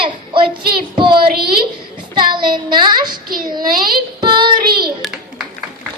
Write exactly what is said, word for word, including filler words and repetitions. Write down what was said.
В оцій порі стали на шкільний поріг.